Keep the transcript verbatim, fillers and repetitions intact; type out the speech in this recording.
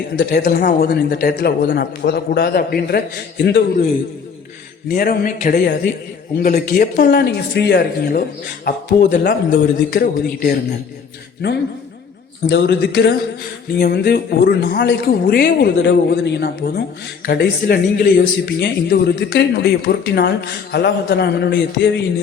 இந்த டயத்தில் தான் ஓதணும், இந்த டயத்தில் ஓதணும், ஓதக்கூடாது அப்படின்ற எந்த ஒரு நேரமுமே கிடையாது. உங்களுக்கு எப்பெல்லாம் நீங்கள் ஃப்ரீயாக இருக்கீங்களோ அப்போதெல்லாம் இந்த ஒரு திக்கரை ஓதிக்கிட்டே இருங்க. இன்னும் இந்த ஒரு திக்கரை நீங்கள் வந்து ஒரு நாளைக்கு ஒரே ஒரு தடவை ஓதுனீங்கன்னா போதும். கடைசியில் நீங்களே யோசிப்பீங்க, இந்த ஒரு திக்கரினுடைய பொருட்டினால் அல்லாஹ் தஆலா நம்மளுடைய தேவையை.